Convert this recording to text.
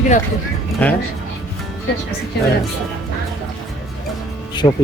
হ্যাঁ, শপিং।